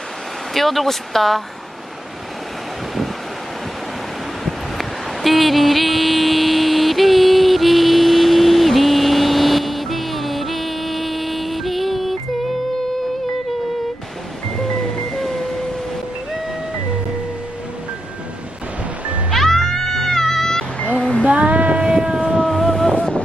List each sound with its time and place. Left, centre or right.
0.5 s speech: centre
4.4 s a sound: centre
19.3 s music: centre
20.9 s music: left
21.2 s child singing: right
21.8 s vehicle: right
22.4 s boat: centre